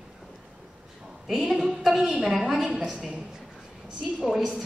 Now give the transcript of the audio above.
Teile tuttav inimene kohe kindlasti. Siit koolist.